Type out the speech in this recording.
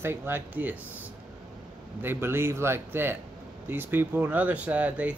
Think like this. They believe like that. These people on the other side, they